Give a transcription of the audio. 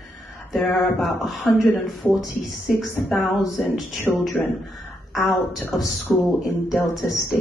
There are about 146,000 children out of school in Delta State.